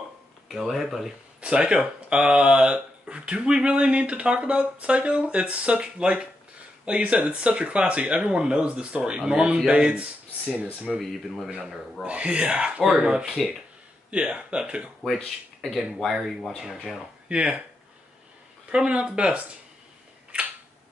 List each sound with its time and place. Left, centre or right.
0.5 s speech: centre
1.4 s speech: right
11.0 s speech: centre
12.1 s speech: right
12.8 s speech: centre
15.0 s speech: centre
16.1 s speech: centre
17.3 s speech: right
18.7 s speech: right